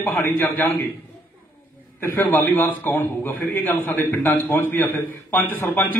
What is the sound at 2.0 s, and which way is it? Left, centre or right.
A man's voice, left.